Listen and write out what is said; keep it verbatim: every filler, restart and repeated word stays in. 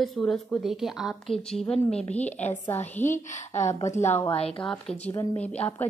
सूरज को देखें, आपके जीवन में भी ऐसा ही बदलाव आएगा। आपके जीवन में भी आपका।